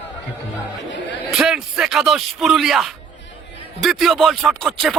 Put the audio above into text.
Friends একাদশ পুরুলিয়া দ্বিতীয় বল shot করছে।